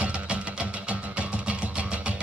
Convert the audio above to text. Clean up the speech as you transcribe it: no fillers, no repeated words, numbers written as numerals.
(no speech)